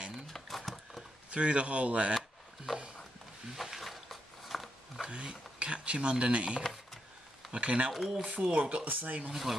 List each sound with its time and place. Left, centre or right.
0.3 s a sound: centre
1.3 s speech: right
2.1 s a sound: centre
5.0 s speech: right
6.6 s a sound: centre
7.5 s speech: right
7.9 s speech: centre
8.2 s speech: right
9.3 s speech: centre